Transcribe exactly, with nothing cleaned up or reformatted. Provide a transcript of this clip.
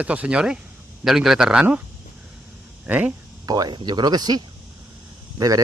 Estos señores? ¿De los inglaterranos? ¿Eh? Pues yo creo que sí. Deberemos.